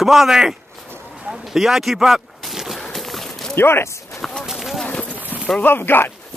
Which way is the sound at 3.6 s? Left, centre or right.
Left.